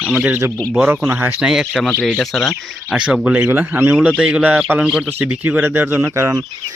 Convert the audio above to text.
আমাদের যে বড় কোনো হাঁস নাই, একটা মাত্র এটা ছাড়া, আর সবগুলো এগুলা। আমি মূলত এগুলা পালন করতেছি বিক্রি করে দেওয়ার জন্য, কারণ